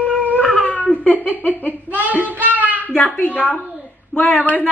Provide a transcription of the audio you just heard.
Ya has picado. Bueno, pues nada.